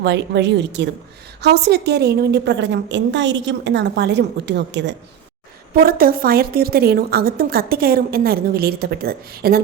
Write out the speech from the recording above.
വഴിയൊരുക്കിയതും. ഹൗസിലെത്തിയ രേണുവിന്റെ പ്രകടനം എന്തായിരിക്കും എന്നാണ് പലരും ഉറ്റുനോക്കിയത്. പുറത്ത് ഫയർ തീർത്ത രേണു അകത്തും കത്തിക്കയറും എന്നായിരുന്നു വിലയിരുത്തപ്പെട്ടത്. എന്നാൽ